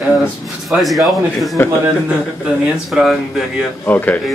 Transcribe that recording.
Ja, das weiß ich auch nicht. Das muss man dann Jens fragen, der hier